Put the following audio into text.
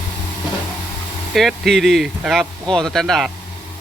STD นะครับข้อ standard.